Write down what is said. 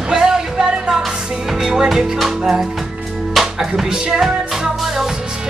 Well, you better not see me when you come back. I could be sharing someone else's.